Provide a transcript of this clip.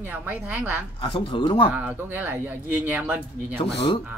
Nhau mấy tháng lận. À, sống thử đúng không? À, có nghĩa là về nhà mình, về nhà mình. Sống thử.